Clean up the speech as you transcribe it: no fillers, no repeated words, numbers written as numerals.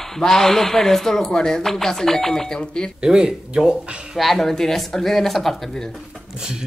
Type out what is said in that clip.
Va, no, pero esto lo jugaré desde mi casa ya que me tengo que ir. Güey, yo. Ah, no mentiras, olviden esa parte, olviden.